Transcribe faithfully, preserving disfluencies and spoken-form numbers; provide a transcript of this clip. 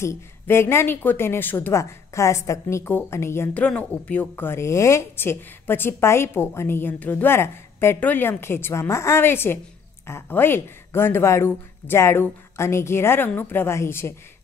વૈજ્ઞાનિકો તેને શોધવા ખાસ તકનીકો અને યંત્રોનો ઉપયોગ કરે છે. પછી પાઇપો અને યંત્રો દ્વારા પેટ્રોલિયમ ખેંચવામાં આવે છે. આ ઓઇલ ગંધવાળું, જાડું અને ઘેરા રંગનું પ્રવાહી છે.